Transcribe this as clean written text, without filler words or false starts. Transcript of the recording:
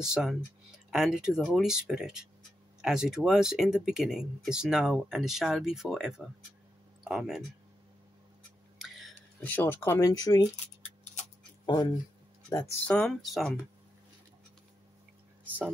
Son, and to the Holy Spirit, as it was in the beginning, is now, and shall be forever. Amen. A short commentary on that psalm, Psalm.